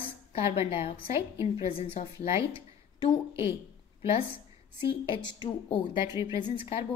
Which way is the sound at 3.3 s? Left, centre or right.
Centre.